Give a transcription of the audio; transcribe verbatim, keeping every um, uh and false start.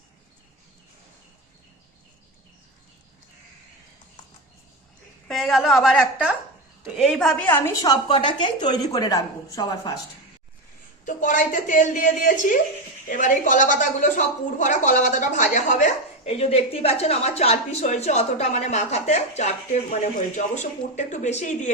হয়ে গেল আবার একটা। তো এইভাবেই আমি সব কটাকেই তৈরি করে রাখবো সবার ফার্স্ট। তো কড়াইতে তেল দিয়ে দিয়েছি। এবার এই কলা পাতাগুলো সব পুর ভরা কলা পাতাটা ভাজা হবে। এই যে দেখতেই পাচ্ছেন আমার চার পিস হয়েছে, অতটা মানে মাখাতে চারটে মানে হয়েছে, অবশ্য পুরটা একটু বেশিই দিয়ে।